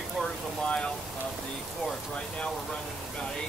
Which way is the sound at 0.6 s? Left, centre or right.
Left.